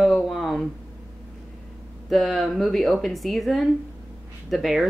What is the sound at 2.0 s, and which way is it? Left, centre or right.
A woman's voice, centre.